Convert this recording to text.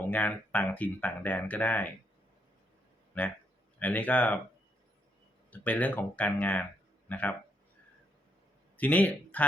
งานต่างถิ่นต่างแดนก็ได้ นะอันนี้ก็ เป็นเรื่องของการงานนะครับ ทีนี้ถ้า